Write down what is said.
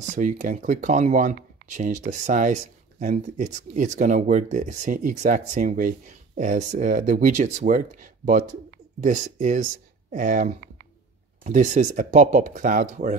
So you can click on one, change the size, and it's gonna work the exact same way as the widgets worked. But this is a PopupCloud or a